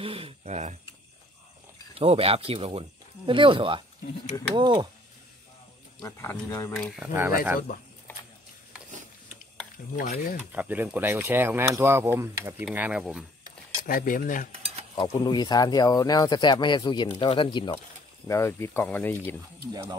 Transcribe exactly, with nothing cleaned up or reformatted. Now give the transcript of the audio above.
อ่าโอ้ไปอัพคลิปแล้วคุณเร็วเถอะวะโอ้ มาทานนี่เลยไหม มาทานมาทาน ไล่สดบ่หัวเลย ครับอย่าลืมกดไลค์กดแชร์ของนานทั่วครับผมกับทีมงานครับผม ไก่เบมเนี่ย ขอบคุณลูกอีสานที่เอาแนวแซ่บๆมาให้สู้กินแต่ว่าท่านกินดอกเดี๋ยวปิดกล่องกันจะกิน อยากเรา